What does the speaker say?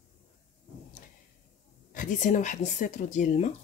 خديت هنا واحد نص لتر ديال الماء.